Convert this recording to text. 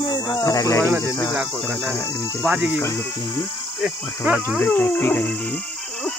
Paragliding जैसा तरह का एडवेंचर एक्टिविटीज़ का लुत्फ लेंगे और थोड़ा जंगल ट्रैक भी करेंगे।